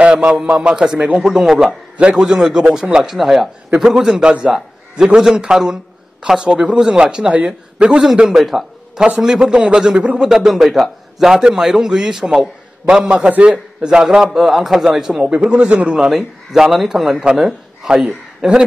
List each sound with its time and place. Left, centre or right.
0.0 s a man's voice: centre
2.0 s a man's voice: right
2.2 s a man's voice: centre
8.2 s a man's voice: centre
10.5 s a man's voice: centre
13.5 s a man's voice: centre
15.2 s a man's voice: right
16.1 s a man's voice: centre